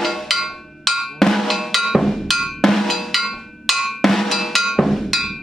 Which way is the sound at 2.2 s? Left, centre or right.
Centre.